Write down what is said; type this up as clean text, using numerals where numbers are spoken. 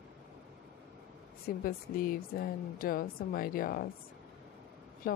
Simple sleeves and some ideas.